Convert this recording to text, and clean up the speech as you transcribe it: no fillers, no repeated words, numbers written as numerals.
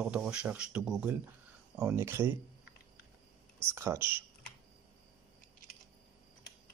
De recherche de Google, on écrit Scratch.